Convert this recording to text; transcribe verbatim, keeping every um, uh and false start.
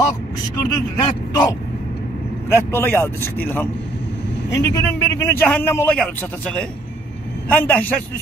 Xalq qışqırdı, rədd ol. Rədd ola gəldi, çıxdı İlham. İndi günün bir günü cəhənnəm ola gəlib çatacaq. Ən dəhşətli.